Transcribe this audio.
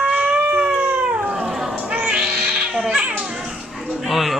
Oy.